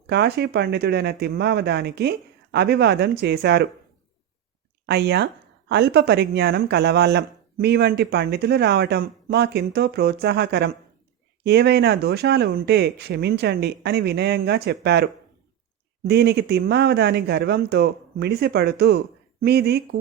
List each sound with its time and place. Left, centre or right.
0.1 s speech: right
4.9 s speech: right